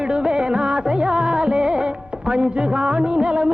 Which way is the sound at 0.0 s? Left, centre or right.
Right.